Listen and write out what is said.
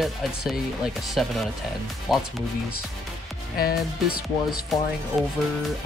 I'd say like a 7 out of 10. Lots of movies. And this was flying over